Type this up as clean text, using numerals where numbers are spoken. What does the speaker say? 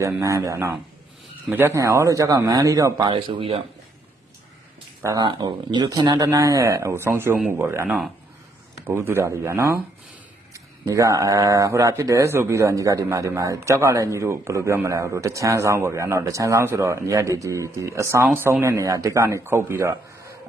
မန်းဗျာနော်။မပြတ်ခင်ဟောလို့ကြောက်ကမန်းလေးတော့ပါတယ်ဆိုပြီးတော့ဒါကဟိုညီတို့ခင်နန်းတနန်းရဲ့ဟိုဆုံးရှုံးမှုပေါ့ဗျာနော်။ဘုဒ္ဓတာလေးဗျာနော်။ညီကအဲဟိုတာဖြစ်တယ်ဆိုပြီးတော့ညီကဒီမှာကြောက်ကလည်းညီတို့ဘယ်လိုပြောမလဲဟိုတချမ်းဆောင်ပေါ့ဗျာနော်။တချမ်းဆောင်ဆိုတော့ညီကဒီအဆောင်ဆုံးတဲ့နေရာဒီကနေခုတ်ပြီးတော့။